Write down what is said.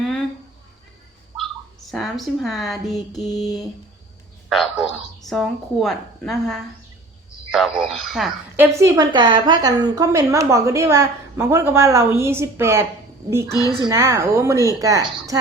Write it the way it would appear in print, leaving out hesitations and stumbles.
35 ดีกรี ครับผม 2 ขวดนะคะ ครับผม ค่ะ FC เพิ่นก็พากันคอมเมนต์มาบอกกันดีว่าบางคนก็ว่าเรา28ดีกรีสินะ โอ้มื้อนี้ก็